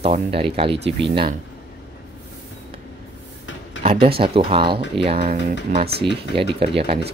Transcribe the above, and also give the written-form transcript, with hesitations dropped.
Ton dari Kali Cipinang. Ada satu hal yang masih ya dikerjakan di